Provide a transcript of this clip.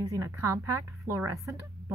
Using a compact fluorescent